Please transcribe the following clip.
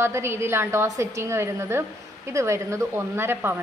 രീതിയിലാണ് കേട്ടോ ആ സെറ്റിങ് വരുന്നത്. ഇത് വരുന്നത് 1.5 പവൻ.